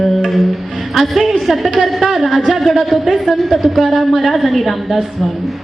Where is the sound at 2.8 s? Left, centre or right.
Centre.